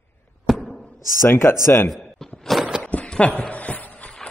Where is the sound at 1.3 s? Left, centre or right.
Left.